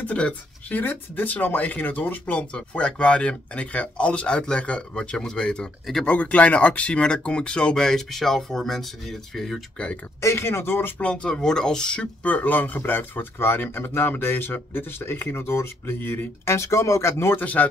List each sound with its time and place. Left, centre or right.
0.0 s speech: left
2.5 s speech: left
6.0 s speech: left; by 9.6 s centre
10.2 s speech: left
11.0 s speech: centre
12.2 s speech: left
16.4 s speech: left
17.4 s speech: left